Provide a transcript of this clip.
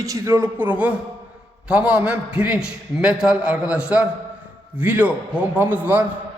İç hidrolik grubu tamamen pirinç metal arkadaşlar. Wilo pompamız var.